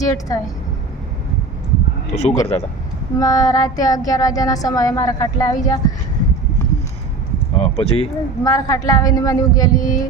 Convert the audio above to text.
જેઠ થાય. તો શું કરતા હતા? રાતે 11 વાગ્યાના સમયે મારા ખાટલા આવી જા. હા, પછી? મારા ખાટલા આવીને મને ઉગેલી.